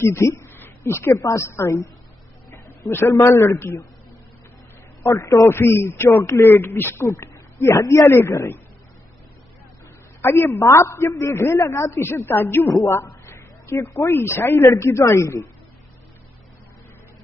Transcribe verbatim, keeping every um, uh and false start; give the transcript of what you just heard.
की थी, इसके पास आई मुसलमान लड़कियों और toffee, chocolate, biscuit ये हदिया लेकर आई। अब ये बाप जब देखने लगा तो इसे ताज्जुब हुआ कि कोई ईसाई लड़की तो आई नहीं।